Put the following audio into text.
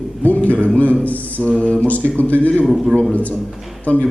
Бункери, вони з морських контейнерів робляться. Там є.